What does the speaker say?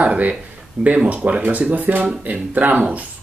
De vemos cuál es la situación, entramos.